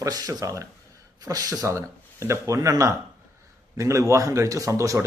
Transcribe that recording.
Fresh സാധനം, fresh സാധനം. എന്റെ പൊന്നെണ്ണ, നിങ്ങൾ വിവാഹം കഴിച്ച് സന്തോഷമായിട്ട്.